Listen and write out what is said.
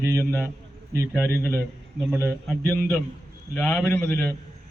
ചെയ്യുന്ന ഈ കാര്യങ്ങൾ നമ്മൾ അത്യന്തം എല്ലാവരും അതിൽ.